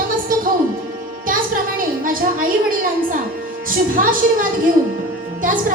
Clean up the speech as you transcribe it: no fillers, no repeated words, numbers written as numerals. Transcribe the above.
नतमस्तक होऊन, त्याचप्रमाणे माझ्या आई वडिलांचा शुभाशीर्वाद घेऊन, त्याचप्रमाणे.